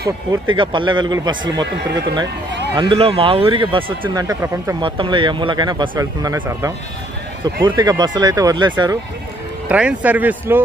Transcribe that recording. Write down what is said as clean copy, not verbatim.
పూర్తిగా పల్లె వెలుగుల బస్సులు మొత్తం తిరుగుతున్నాయి. అందులో మా ఊరికి బస్సు వచ్చిందంటే ప్రపంచం మొత్తంలో ఏ మూలకైనా బస్సు వెళ్తుందనేసి అర్థం. సో పూర్తిగా బస్సులు అయితే వదిలేశారు. ట్రైన్ సర్వీసులు.